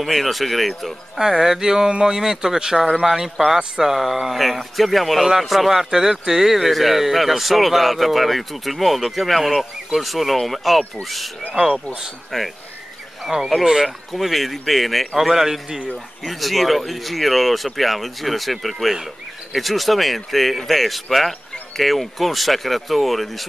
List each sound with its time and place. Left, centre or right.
0.0 s speech: centre
1.1 s speech: centre
11.6 s speech: centre
12.3 s speech: centre
13.3 s speech: right
13.8 s speech: centre
16.3 s speech: centre